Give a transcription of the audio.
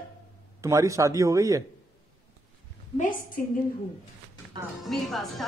तुम्हारी शादी हो गई है? मैं सिंगल हूँ। मेरे पास।